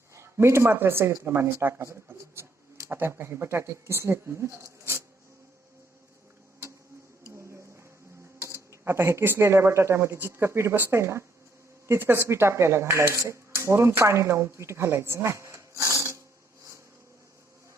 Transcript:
मीठ मात्र चवीप्रमाणे टाका बरं का तुमचं. आता काही बटाटे किसलेत मी. आता हे किसलेल्या बटाट्यामध्ये जितकं पीठ बसतंय ना तितकंच पीठ आपल्याला घालायचं, वरून पाणी लावून पीठ घालायचं नाही.